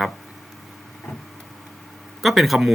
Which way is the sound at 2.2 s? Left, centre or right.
Centre.